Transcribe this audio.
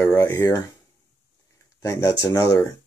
Right here. I think that's another